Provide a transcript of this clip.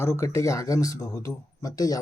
ಮಾರುಕಟ್ಟೆಗೆ ಆಗಮಿಸಬಹುದು ಮತ್ತು ಯಾವ.